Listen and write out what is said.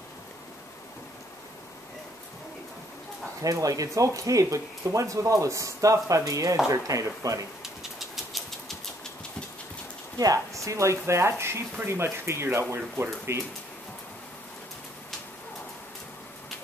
There you go. Good job. Kind of like, it's okay, but the ones with all the stuff on the ends are kind of funny. Yeah, see, like that? She pretty much figured out where to put her feet.